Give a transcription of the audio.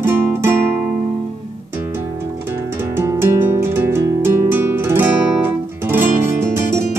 (no speech)